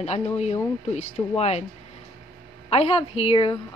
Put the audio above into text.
Ano yung 2:1? I have here